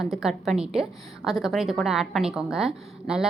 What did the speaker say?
வந்து கட் பண்ணிவிட்டு அதுக்கப்புறம் இது கூட ஆட் பண்ணிக்கோங்க. நல்லா.